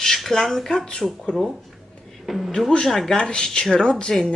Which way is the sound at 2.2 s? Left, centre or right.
Centre.